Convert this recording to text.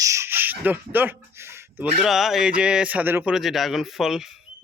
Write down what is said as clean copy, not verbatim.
দৌড় দৌড়। তো বন্ধুরা, এই যে ছাদের উপরে যে ড্রাগন ফল।